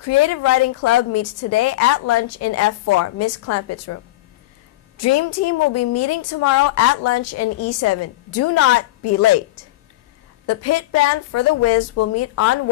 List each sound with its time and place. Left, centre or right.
0.0 s a woman's voice: left
10.4 s a woman's voice: left